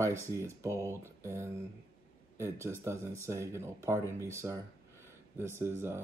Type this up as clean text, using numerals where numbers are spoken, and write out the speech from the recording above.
Spicy, it's bold, and it just doesn't say, you know, pardon me, sir. This is